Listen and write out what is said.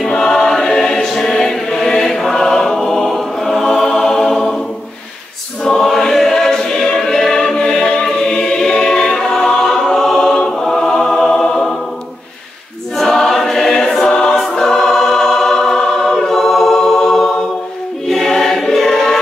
Maleček le.